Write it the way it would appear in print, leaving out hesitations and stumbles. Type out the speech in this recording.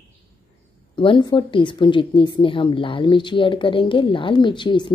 1/4 teaspoon जितनी इसमें हम लाल मिर्ची ऐड करेंगे। लाल मिर्ची इसमें।